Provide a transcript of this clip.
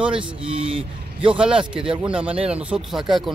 Y ojalá que de alguna manera nosotros acá con